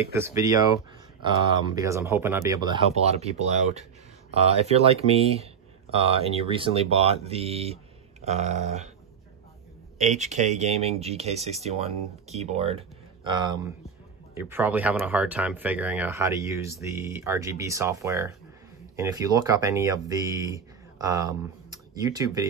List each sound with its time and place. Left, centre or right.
0.1 s speech: centre
1.8 s speech: centre
9.9 s speech: right